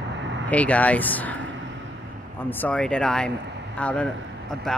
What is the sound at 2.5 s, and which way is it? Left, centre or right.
Speech, centre.